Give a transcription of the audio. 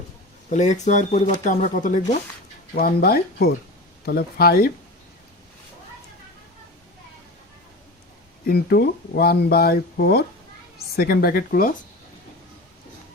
তাহলে এক্স ওয়াইয়ের পরিবর্তে আমরা কত লিখব? 1/4। তাহলে 5 into 1/4, second bracket close।